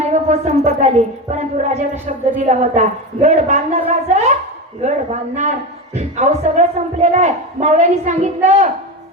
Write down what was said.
मायबाप संपत आली, परंतु राजाला शब्द दिला होता, गड बांधणार राजा, गड बांधणार. अहो सगळं संपलेलं आहे. मावळ्यांनी सांगितलं.